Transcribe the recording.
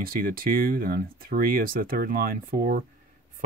You see the 2, then 3 is the third line, 4,